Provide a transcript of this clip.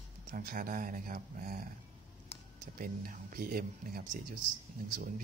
ตั้งค่าได้นะครับ จะเป็นของ PM นะครับ 4.10.